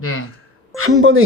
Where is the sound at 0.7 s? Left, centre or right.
Right.